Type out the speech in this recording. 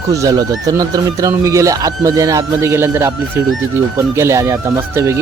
खुश झालो होता. तर नंतर मित्रांनो, मी गेले आतमध्ये आणि आतमध्ये गेल्यानंतर आपली सीट होती ती ओपन केली आणि आता मस्तपैकी.